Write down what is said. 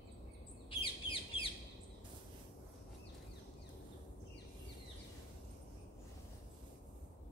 (no speech)